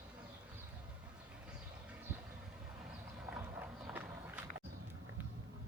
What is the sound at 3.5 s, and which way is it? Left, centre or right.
Walk, right.